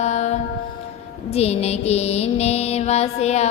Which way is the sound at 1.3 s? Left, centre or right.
Left.